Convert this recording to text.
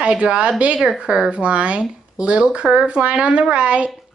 I draw a bigger curved line, little curved line on the right.